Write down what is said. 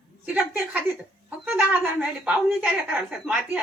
शिलक ते खाते तर फक्त 10,000 मिळाले. 3.75 एकराला माती.